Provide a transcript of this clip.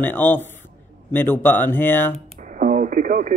It off, middle button here. Okay, okay.